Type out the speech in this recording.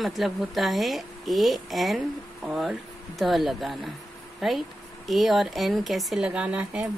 मतलब होता है ए, एन और द लगाना, राइट। ए और एन कैसे लगाना है?